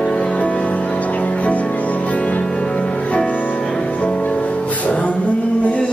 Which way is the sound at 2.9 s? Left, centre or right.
Left.